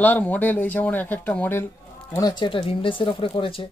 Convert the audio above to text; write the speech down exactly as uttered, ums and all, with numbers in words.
Colour model, এই যেমন এক একটা মডেল মনে হচ্ছে এটা রিমলেসের ওপরে করেছে।